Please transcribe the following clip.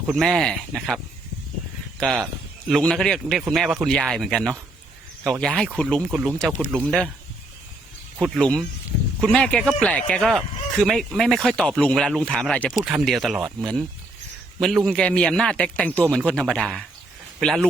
คุณแม่นะครับ ก็ลุงนะก็เรียกคุณแม่ว่าคุณยายเหมือนกันเนาะ ก็บอกยายขุดหลุมขุดหลุมเจ้าขุดหลุมเด้อ ขุดหลุม คุณแม่แกก็แปลกแกก็คือไม่ค่อยตอบลุงเวลาลุงถามอะไรจะพูดคำเดียวตลอดเหมือนลุงแกมีอำนาจแต่แต่งตัวเหมือนคนธรรมดา เวลาลุง